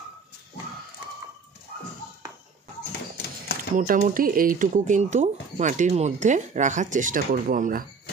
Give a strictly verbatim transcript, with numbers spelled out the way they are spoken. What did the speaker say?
মোটামুটি এইটুকু কিন্তু মাটির মধ্যে রাখার চেষ্টা করব আমরা।